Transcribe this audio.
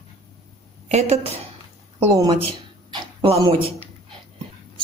Этот ломоть.